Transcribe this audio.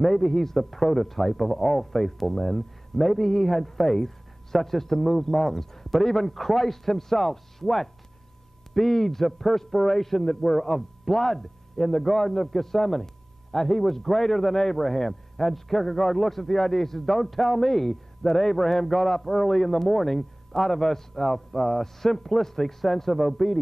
Maybe he's the prototype of all faithful men. Maybe he had faith such as to move mountains. But even Christ himself sweat beads of perspiration that were of blood in the Garden of Gethsemane. And he was greater than Abraham. And Kierkegaard looks at the idea, he says, don't tell me that Abraham got up early in the morning out of a simplistic sense of obedience.